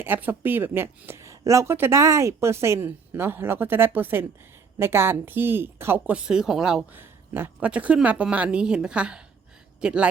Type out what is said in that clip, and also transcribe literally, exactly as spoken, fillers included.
แอป Shopee แบบเนี้ย เราก็จะได้เปอร์เซ็นต์เนาะเราก็จะได้เปอร์เซ็นต์ในการที่เขากดซื้อของเรานะก็จะขึ้นมาประมาณนี้เห็นไหมคะ เจ็ดไลค์